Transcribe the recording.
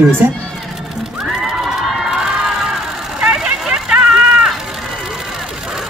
둘, 셋. 잘생겼다.